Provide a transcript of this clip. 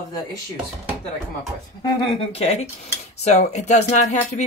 Of the issues that I come up with. Okay, so it does not have to be.